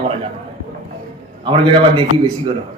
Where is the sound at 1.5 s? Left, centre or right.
Right.